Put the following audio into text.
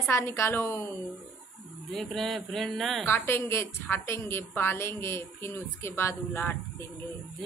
ऐसा निकालो। देख रहे हैं फ्रेंड ना, काटेंगे, छाटेंगे, बालेंगे, फिर उसके बाद उलाट देंगे।